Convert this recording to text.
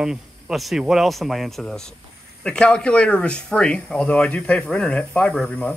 Let's see, what else am I into this? The calculator was free, although I do pay for internet fiber every month.